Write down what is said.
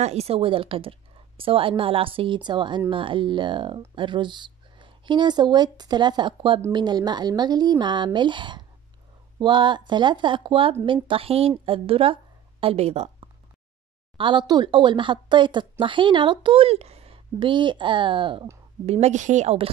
يسود القدر، سواء ماء العصيد سواء ماء الرز. هنا سويت 3 أكواب من الماء المغلي مع ملح، و3 أكواب من طحين الذرة البيضاء. على طول أول ما حطيت الطحين على طول بالمقحي أو.